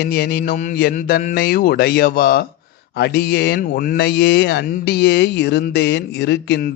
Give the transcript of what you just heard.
எனினும் என் தன்னை உடையவா, அடியேன் உன்னையே அண்டியே இருந்தேன் இருக்கின்றேன்.